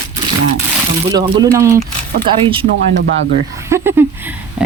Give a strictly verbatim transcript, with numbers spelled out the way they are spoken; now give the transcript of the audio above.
Yan. Ang gulo. Ang gulo ng pagka-arrange nung ano, bagger.